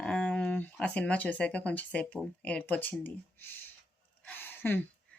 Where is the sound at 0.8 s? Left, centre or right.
Centre.